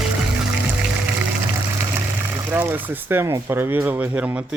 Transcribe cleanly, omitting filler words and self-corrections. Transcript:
Зібрали систему, перевірили.